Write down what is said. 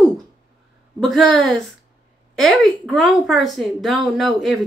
Because every grown person don't know everything.